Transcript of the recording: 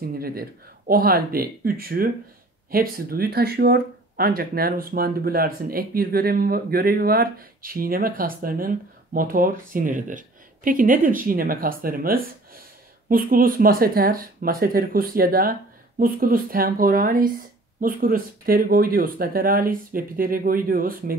Siniridir. O halde üçü hepsi duyu taşıyor. Ancak nervus mandibularis'in ek bir görevi var. Çiğneme kaslarının motor siniridir. Peki nedir çiğneme kaslarımız? Musculus masseter, massetericus ya da musculus temporalis, musculus pterygoideus lateralis ve pterygoideus.